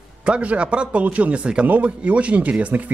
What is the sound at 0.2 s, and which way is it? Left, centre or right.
A man's voice, right.